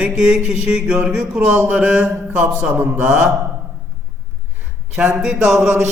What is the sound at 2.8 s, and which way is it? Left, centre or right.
Mantra, right.